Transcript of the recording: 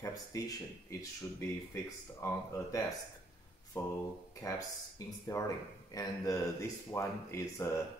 Capstation. It should be fixed on a desk for caps installing. And this one is a